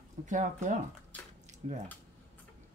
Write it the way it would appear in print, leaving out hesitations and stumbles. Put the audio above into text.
이렇게 해갖고요. 네.